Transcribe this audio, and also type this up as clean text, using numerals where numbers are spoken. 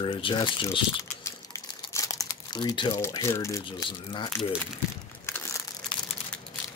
That's just retail heritage is not good.